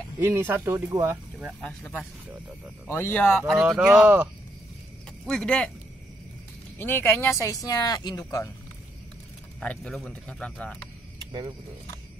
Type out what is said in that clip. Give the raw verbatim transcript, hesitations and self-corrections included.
Ini satu di gua. Coba as lepas. Oh iya, ada tiga. Wih, gede. Ini kayaknya size-nya indukan. Tarik dulu buntutnya pelan-pelan. Bebe putus.